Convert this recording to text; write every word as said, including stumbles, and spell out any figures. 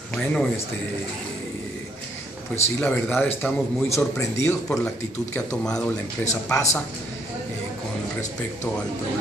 Bueno, este, pues sí, la verdad estamos muy sorprendidos por la actitud que ha tomado la empresa PASA eh, con respecto al problema.